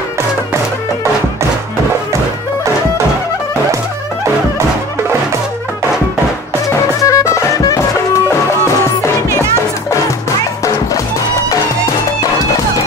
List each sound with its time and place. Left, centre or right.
6.7 s music: left